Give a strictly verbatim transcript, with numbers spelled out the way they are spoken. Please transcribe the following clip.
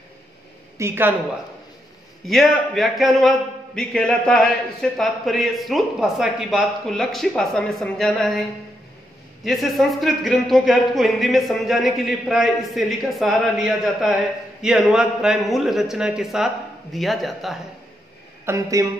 टीकानुवाद, यह व्याख्यानुवाद भी कहलाता है। इससे तात्पर्य स्रोत भाषा की बात को लक्ष्य भाषा में समझाना है। जैसे संस्कृत ग्रंथों के अर्थ को हिंदी में समझाने के लिए प्राय इस शैली का सहारा लिया जाता है। यह अनुवाद प्राय मूल रचना के साथ दिया जाता है। अंतिम।